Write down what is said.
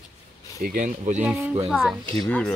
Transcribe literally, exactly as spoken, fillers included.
Igen, vagy influenza. Kívülről.